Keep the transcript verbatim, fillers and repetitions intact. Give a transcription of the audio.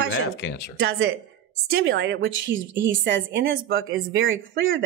You have cancer. Does it stimulate it, which he, he says in his book is very clear.